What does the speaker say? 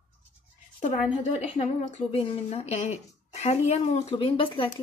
طبعا هدول إحنا مو مطلوبين منا، يعني حاليا مو مطلوبين، بس لكن.